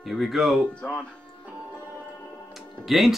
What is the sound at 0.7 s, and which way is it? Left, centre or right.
Speech, centre.